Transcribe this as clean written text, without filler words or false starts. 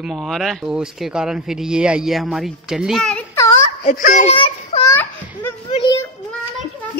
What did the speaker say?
बीमार है, तो इसके कारण फिर ये आई है हमारी जल्ली।